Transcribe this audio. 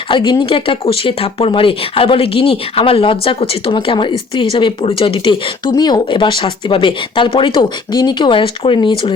আর গিন্নিকে একটা কষিয়ে থাপ্পড় মারে আর বলে, গিন্নি, আমার লজ্জা করছে তোমাকে আমার স্ত্রী হিসাবে পরিচয় দিতে, তুমিও এবার শাস্তি পাবে। তারপরেই তো গিন্নিকেও অ্যারেস্ট করে নিয়ে চলে।